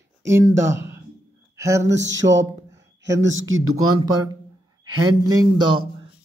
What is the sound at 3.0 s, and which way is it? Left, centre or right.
Speech, right.